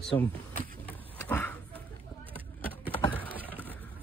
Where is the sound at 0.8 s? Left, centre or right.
Centre.